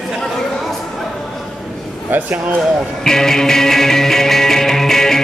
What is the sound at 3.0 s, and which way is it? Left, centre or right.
Music, centre.